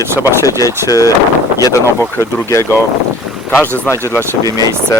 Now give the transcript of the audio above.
Trzeba siedzieć jeden obok drugiego. Każdy znajdzie dla siebie miejsce.